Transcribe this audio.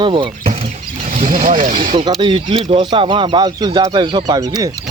কলকাতায় ইডলি ধোসা মা বাল চুল যা চাই সব পাবি কি?